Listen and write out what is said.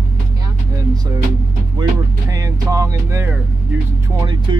Yeah. And so we were hand tonging there using 22